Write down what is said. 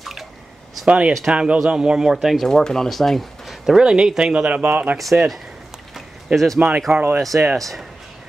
It's funny, as time goes on, more and more things are working on this thing. The really neat thing, though, that I bought, like I said, is this Monte Carlo SS.